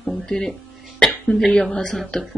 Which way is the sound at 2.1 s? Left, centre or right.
Centre.